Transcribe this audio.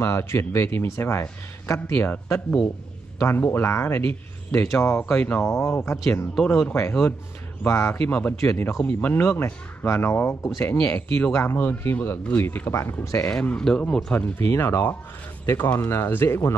Mà chuyển về thì mình sẽ phải cắt tỉa toàn bộ lá này đi để cho cây nó phát triển tốt hơn, khỏe hơn. Và khi mà vận chuyển thì nó không bị mất nước này, và nó cũng sẽ nhẹ kg hơn. Khi mà gửi thì các bạn cũng sẽ đỡ một phần phí nào đó. Thế còn rễ của nó.